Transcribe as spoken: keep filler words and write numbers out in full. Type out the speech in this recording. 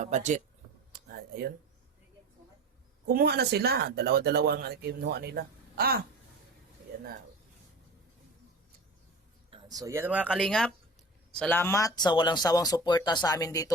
Budget. Ay, ayun. Kumuha na sila. Dalawa-dalawa nga kinuha nila. Ah! Ayan na. Ah, So, yan mga kalingap. Salamat sa walang sawang suporta sa amin dito.